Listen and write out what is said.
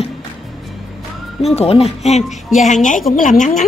Ngắn cuộn nè ha. Giờ hàng nháy cũng làm ngắn ngắn.